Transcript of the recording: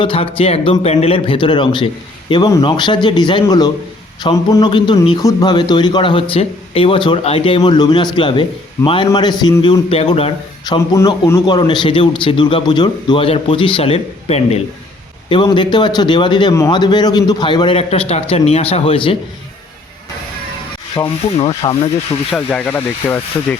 থাকছে একদম প্যান্ডেলের ভেতরের অংশে এবং নকশার যে ডিজাইনগুলো সম্পূর্ণ কিন্তু নিখুঁতভাবে তৈরি করা হচ্ছে। এই বছর আইটিআই মোড় লুমিনাস ক্লাবে মায়ানমারের সিনবিউন প্যাগোডার সম্পূর্ণ অনুকরণে সেজে উঠছে দুর্গাপুজোর 2025 সালের প্যান্ডেল। এবং দেখতে পাচ্ছ দেবাদিদেব মহাদেবেরও কিন্তু ফাইবারের একটা স্ট্রাকচার নিয়ে আসা হয়েছে। সম্পূর্ণ সামনে যে সুবিশাল জায়গাটা দেখতে পাচ্ছ, যে।